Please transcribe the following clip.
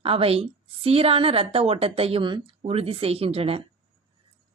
அவை சீரான இரத்த ஓட்டத்தையும் உறுதி செய்கின்றன.